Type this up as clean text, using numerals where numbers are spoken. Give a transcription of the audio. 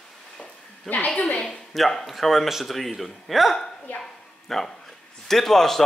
Ja, ik doe mee. Ja, dan gaan wij met z'n drieën doen. Ja? Ja. Nou, dit was dan.